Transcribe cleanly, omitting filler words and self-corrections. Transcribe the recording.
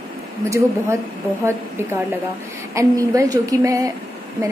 मुझे वो बहुत बहुत बेकार लगा। एंड मीनवाइल जो कि मैंने